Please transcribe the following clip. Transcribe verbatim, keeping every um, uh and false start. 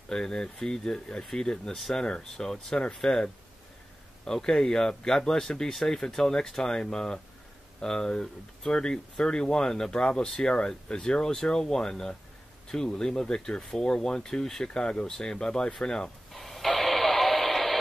And it feeds it. I feed it in the center, so it's center fed. Okay, uh, God bless and be safe until next time. Uh, uh, thirty, thirty-one, uh, Bravo Sierra, zero zero one, uh, two, Lima Victor, four one two, Chicago, saying bye-bye for now.